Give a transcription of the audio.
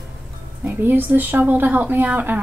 Maybe use this shovel to help me out. I